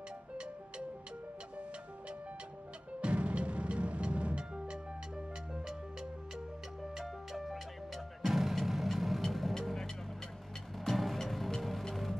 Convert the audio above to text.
Trying to make it more connected. More connected on the direction.